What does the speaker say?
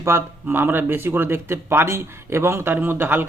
আমরা বেশি করে দেখতে পারি এবং তার মধ্যে হালকা।